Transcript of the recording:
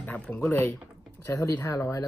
นะครับผมก็เลยใช้ท่อรีด500แล้ว